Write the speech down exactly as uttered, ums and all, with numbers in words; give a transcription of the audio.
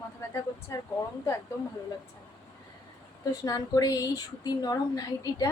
মাথা ব্যথা করছে, আর গরম তো একদম ভালো লাগছে না। তো স্নান করে এই সুতির নরম নাইটিটা।